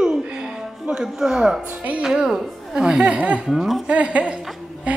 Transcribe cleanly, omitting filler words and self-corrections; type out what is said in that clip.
Look at that. Hey, you. I know. Hmm?